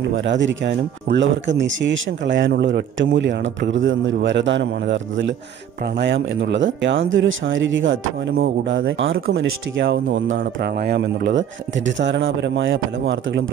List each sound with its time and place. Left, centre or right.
0.0 s speech: right